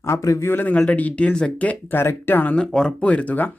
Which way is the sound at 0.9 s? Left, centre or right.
Left.